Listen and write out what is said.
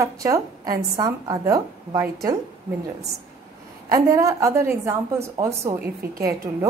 Structure and some other vital minerals. And there are other examples also if we care to look.